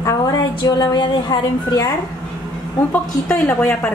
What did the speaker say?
Ahora yo la voy a dejar enfriar un poquito y la voy a partir.